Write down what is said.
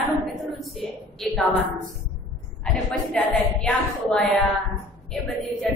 ગીતડું છે એ ગાવાનું છે. અને પછી દાદા ક્યાં ખોવાયા એ બધી.